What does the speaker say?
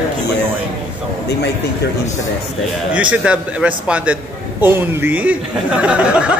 Keep annoying me. So They might think you're interested. Yeah. You should have responded only.